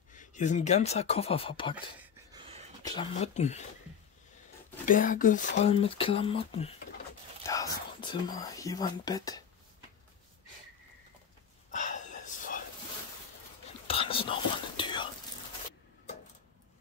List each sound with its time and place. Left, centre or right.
0.1 s speech: left
2.3 s a sound: centre
2.8 s speech: centre
4.8 s speech: left
11.7 s whispering: left
13.8 s whispering: centre